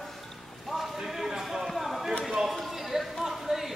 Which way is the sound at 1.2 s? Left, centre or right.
Centre.